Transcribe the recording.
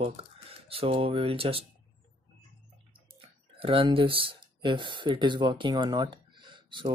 Work. So we will just run this if it is working or not. So.